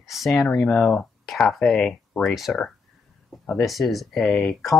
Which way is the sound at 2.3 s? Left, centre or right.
Centre.